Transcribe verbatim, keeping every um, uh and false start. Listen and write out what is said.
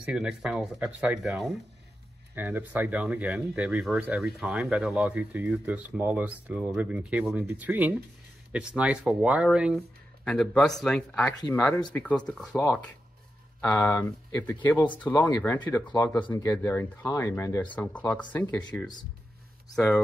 See the NexPanel is upside down and upside down again. They reverse every time. That allows you to use the smallest little ribbon cable in between. It's nice for wiring, and the bus length actually matters because the clock, um, if the cable's too long, eventually the clock doesn't get there in time and there's some clock sync issues. So